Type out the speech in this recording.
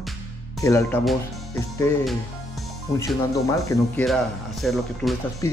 Que el altavoz esté funcionando mal, que no quiera hacer lo que tú le estás pidiendo.